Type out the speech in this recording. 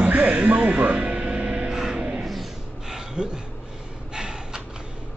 Game over.